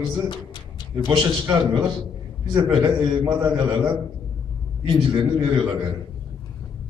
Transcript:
Boşa çıkarmıyorlar. Bize böyle madalyalarla incilerini veriyorlar yani.